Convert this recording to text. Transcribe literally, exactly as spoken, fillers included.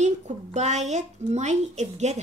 كوباية مي بقدها.